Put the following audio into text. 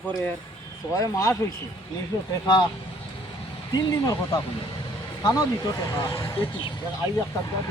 করে 6 মাস অইছে, নিছো টেকা, 3 দিনর কথা কইয়া। খানো দিত টেকা, দেখি, আইজ একটা।